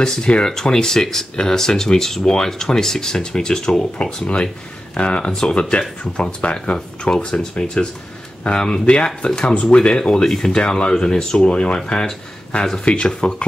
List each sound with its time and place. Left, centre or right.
0.0 s speech: centre
12.8 s speech: left